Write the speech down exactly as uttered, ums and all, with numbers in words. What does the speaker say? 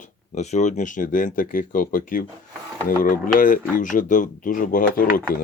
На сьогоднішній день таких колпаків не виробляє і вже дав- дуже багато років.